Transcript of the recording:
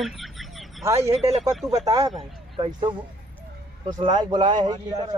भाई, यही डायलॉग तू बता भाई। कैसे फुसलाए बुलाए है कि?